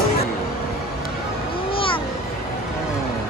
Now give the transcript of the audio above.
Minion.